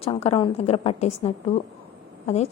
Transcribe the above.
చంక రౌండ్ దగ్గర పట్టేసినట్టు, అదే.